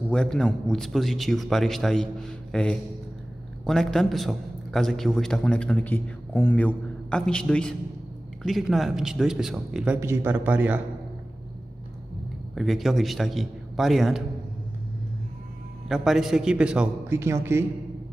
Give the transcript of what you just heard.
O app não, o dispositivo para estar aí conectando, pessoal. Caso aqui eu vou estar conectando aqui com o meu A22. Clica aqui na A22, pessoal. Ele vai pedir para parear. Pode ver aqui, ó, que ele está aqui pareando. Já aparecer aqui, pessoal, clique em OK.